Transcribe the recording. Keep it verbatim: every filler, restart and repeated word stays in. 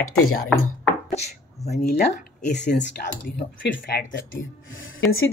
फेंटते जा रही हूँ। वनीला एसेंस डाल दी हूँ, फिर फेंट देती हूँ।